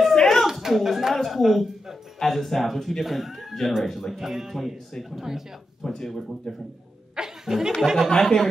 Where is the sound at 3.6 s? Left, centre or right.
Centre.